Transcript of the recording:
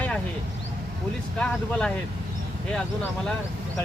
आहे, पोलीस का हतबल आहेत हे अजून आम्हाला.